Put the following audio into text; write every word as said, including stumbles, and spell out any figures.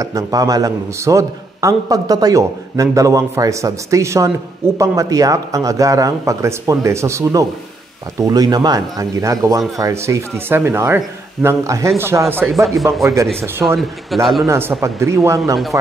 At ng pamahalaang lungsod ang pagtatayo ng dalawang fire substation upang matiyak ang agarang pagresponde sa sunog. Patuloy naman ang ginagawang fire safety seminar ng ahensya sa iba't ibang organisasyon, lalo na sa pagdiriwang ng